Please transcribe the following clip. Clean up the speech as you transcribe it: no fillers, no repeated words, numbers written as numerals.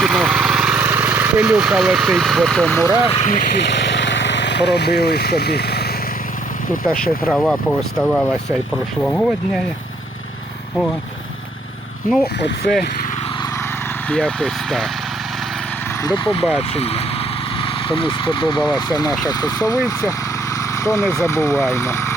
Ну, пилюка летить, бо то мурашники поробили собі. Тут ще трава пооставалася і прошлогодня. От. Ну, оце якось так. До побачення. Кому сподобалася наша косовиця, то не забуваймо.